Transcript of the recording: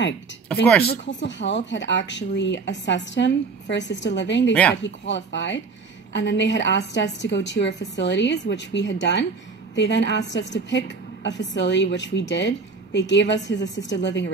Of course. Vancouver Coastal Health had actually assessed him for assisted living. They said he qualified. And then they had asked us to go tour facilities, which we had done. They then asked us to pick a facility, which we did. They gave us his assisted living.